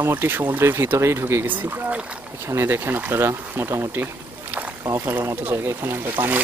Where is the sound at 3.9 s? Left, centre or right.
Right.